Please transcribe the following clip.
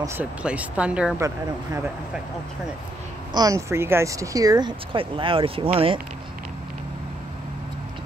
Also plays thunder, but I don't have it. In fact, I'll turn it on for you guys to hear. It's quite loud if you want it.